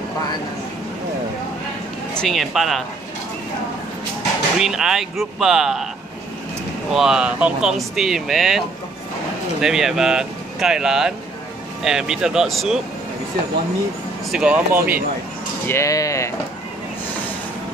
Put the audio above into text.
青眼斑啊，Green Eye Grouper. Wow, Hong Kong steam, man. Then we have kai lan and bitter gourd soup. We still have one meat. Still got one more meat. Yeah.